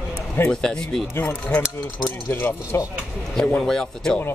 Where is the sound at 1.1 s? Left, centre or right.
Left.